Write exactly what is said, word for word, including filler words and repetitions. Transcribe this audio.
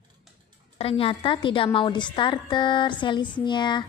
Ternyata tidak mau di starter Selisnya.